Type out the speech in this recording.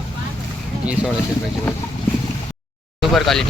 ही 1600 रुपयाची. Super quality.